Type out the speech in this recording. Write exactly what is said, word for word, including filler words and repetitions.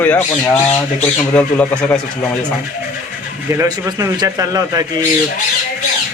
या पण ह्या डेकोरेशनबद्दल तुला कसं काय सुचलं म्हणजे सांग. गेल्या वर्षीपासून विचार चालला होता की.